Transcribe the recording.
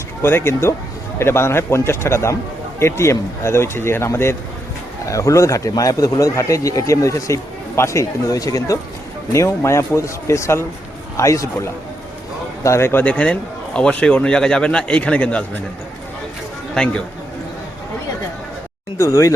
করে কিন্তু এটা বানানো হয়, 50 টাকা দাম। এটিএম রয়েছে যেখানে আমাদের হুলোর ঘাটে, মায়াপুর হুলোর ঘাটে যে এটিএম রয়েছে সেই পাশেই কিন্তু রয়েছে কিন্তু নিউ মায়াপুর স্পেশাল আইস গোলা। দাদা ভাই একবার দেখে নিন, অবশ্যই অন্য জায়গায় যাবেন না, এইখানে কিন্তু আসবেন কিন্তু। Thank you. কিন্তু রইলাম।